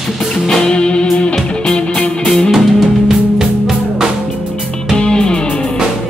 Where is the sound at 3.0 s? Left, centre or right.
Centre.